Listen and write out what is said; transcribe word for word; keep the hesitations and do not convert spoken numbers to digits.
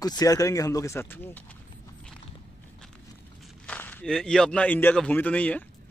कुछ शेयर करेंगे हम लोग के साथ? ये, ये अपना इंडिया का भूमि तो नहीं है।